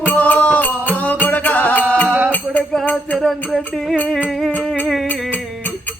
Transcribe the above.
ఓ కొడకా. కొడకా చరణ్ రెడ్డి.